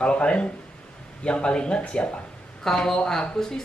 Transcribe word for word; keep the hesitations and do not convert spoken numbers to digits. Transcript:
Kalau kalian yang paling ingat siapa? Kalau aku sih.